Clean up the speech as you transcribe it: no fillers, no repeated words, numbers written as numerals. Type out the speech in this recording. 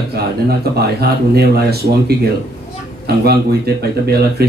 Ka dena ka by heart uh neu lai a suang kigelh. Thangvang Guite Paite bel a